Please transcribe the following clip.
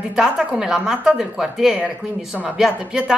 Additata come la matta del quartiere, quindi insomma abbiate pietà.